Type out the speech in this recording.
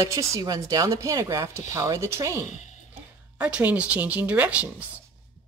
Electricity runs down the pantograph to power the train. Our train is changing directions.